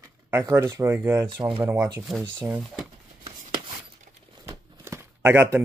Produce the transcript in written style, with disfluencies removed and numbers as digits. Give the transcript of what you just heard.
I heard it's really good, so I'm gonna watch it pretty soon. I got the